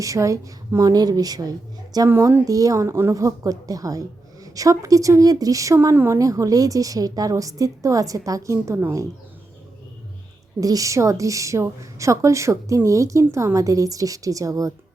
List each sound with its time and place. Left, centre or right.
0.0 s a woman's voice: right
0.9 s a woman's voice: right
5.9 s a woman's voice: right
6.1 s a woman's voice: right
10.6 s a woman's voice: right